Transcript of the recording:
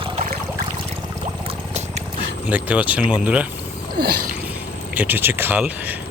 দেখতে পাচ্ছেন বন্ধুরা, এটি হচ্ছে খাল।